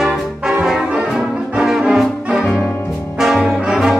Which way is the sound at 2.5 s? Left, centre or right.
Left.